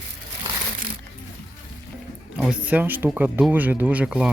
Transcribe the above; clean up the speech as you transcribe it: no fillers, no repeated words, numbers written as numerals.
Ось ця штука дуже-дуже класна.